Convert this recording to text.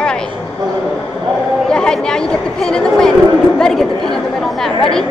All right. Go ahead, now you get the pin and the win. You better get the pin and the win on that. Ready?